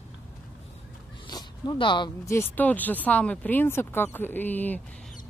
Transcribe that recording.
Ну да, здесь тот же самый принцип, как и